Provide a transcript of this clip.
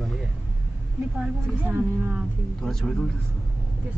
नेपाल पहुंच गए। थोड़ा छवि तुल।